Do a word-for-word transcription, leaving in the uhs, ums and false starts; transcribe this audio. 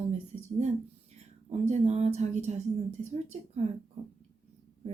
메시지는 언제나 자기 자신한테 솔직할 것.